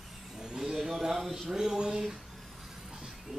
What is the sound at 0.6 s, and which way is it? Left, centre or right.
Speech, centre.